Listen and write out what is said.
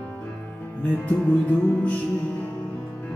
Ne tuguj duši.